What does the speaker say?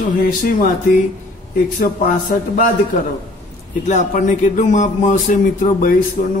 180માંથી 165 બાદ કરો એટલે આપણને કેટલું માપ મળશે મિત્રો? બહિષ્કોણનું.